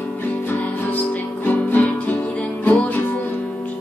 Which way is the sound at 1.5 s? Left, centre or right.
Left.